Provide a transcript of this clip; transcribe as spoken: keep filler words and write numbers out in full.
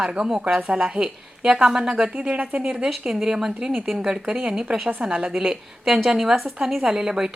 मार्ग मोकळा झाला आहे. या कामांना गती देण्याचे निर्देश केंद्रीय मंत्री नितीन गडकरी यांनी प्रशासनाला दिले. त्यांच्या निवासस्थानी झालेल्या बैठकीत.